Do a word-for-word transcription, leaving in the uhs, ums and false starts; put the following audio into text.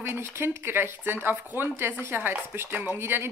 Nicht kindgerecht sind aufgrund der Sicherheitsbestimmungen, die dann in